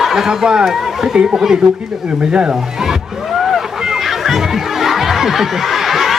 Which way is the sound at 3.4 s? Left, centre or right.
Centre.